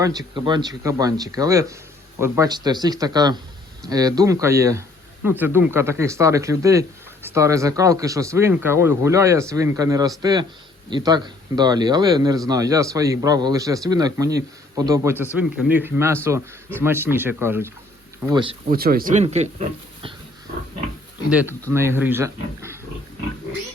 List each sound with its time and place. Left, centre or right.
0.0 s speech: centre
18.7 s speech: right
21.2 s speech: centre